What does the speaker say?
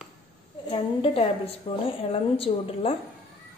2 table spoon ഇളം ചൂടുള്ള